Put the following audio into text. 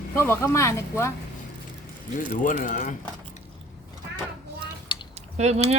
เขาบอกเขามาเนี่ยกว่า นี่ดูนะ เฮ้ยมึง